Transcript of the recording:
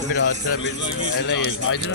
Bir hatıra bir ele geç. Aydın.